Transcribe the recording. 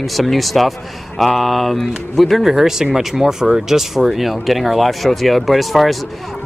Some new stuff. We've been rehearsing much more for you know, getting our live show together. But as far as